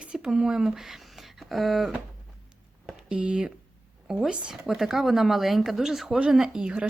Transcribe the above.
По-моєму. І ось, отака вона маленька, дуже схожа на іграшку.